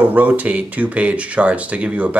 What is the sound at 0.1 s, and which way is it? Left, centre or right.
Speech, right.